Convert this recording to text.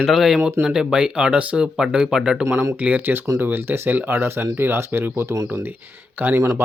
జనరల్గా ఏమవుతుందంటే by orders పడ్డవి పడ్డట్టు మనం క్లియర్ చేసుకుంటూ వెళ్తే సెల్ ఆర్డర్స్ అనేవి లాస్ పెరిగిపోతూ ఉంటుంది. కానీ మన